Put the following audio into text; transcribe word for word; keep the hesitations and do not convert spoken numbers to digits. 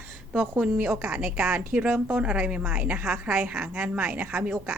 ตัวคุณมีโอกาสในการที่เริ่มต้นอะไรใหม่ๆนะคะ ใครหางานใหม่นะคะ มีโอกาส